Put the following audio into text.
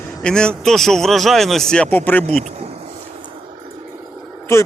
І не то, що врожайності, а по прибутку. Той